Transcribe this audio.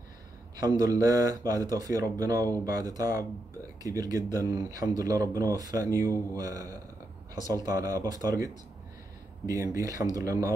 الحمد لله بعد توفيق ربنا وبعد تعب كبير جدا، الحمد لله ربنا وفقني وحصلت على above target PMP الحمد لله النهارده.